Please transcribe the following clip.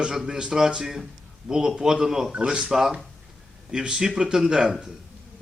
Адміністрації було подано листа, і всі претенденти.